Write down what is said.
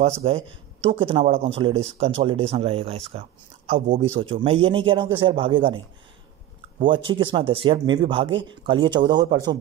फंस गए तो कितना बड़ा कंसोलिडेशन रहेगा इसका। अब वो भी सोचो। मैं ये नहीं कह रहा हूँ कि शेयर भागेगा नहीं, वो अच्छी किस्मत है, शेयर में भी भागे, कल ये 14 हुए, परसों।